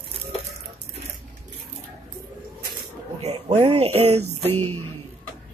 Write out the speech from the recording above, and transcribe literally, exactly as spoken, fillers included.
Okay, where is the...